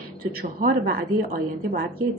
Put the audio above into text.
تو 4 وعده آینده باید که.